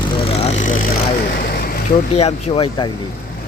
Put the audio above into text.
तर असलं तर आहे. शेवटी आमची वैतागली.